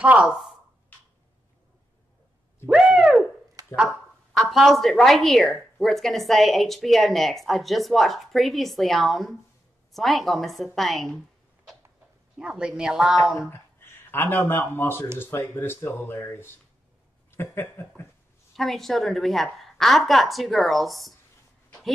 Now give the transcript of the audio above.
Pause. Woo! I paused it right here where it's going to say HBO next. I just watched previously on, so I ain't going to miss a thing. Y'all leave me alone. I know Mountain Monsters is fake, but it's still hilarious. How many children do we have? I've got two girls.